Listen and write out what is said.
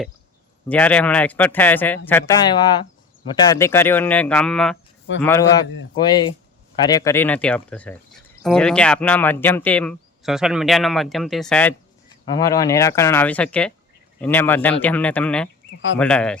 જ્યારે હમણાં એક્સપર્ટ થયા છે, છતાં એવા મોટા અધિકારીઓને ગામમાં અમારું આ કોઈ કાર્ય કરી નથી આપતું સાહેબ. જેવું કે આપના માધ્યમથી, સોશિયલ મીડિયાના માધ્યમથી શાયદ અમારું આ નિરાકરણ આવી શકે, એના માધ્યમથી અમને તમને બોલાવ્યા છે.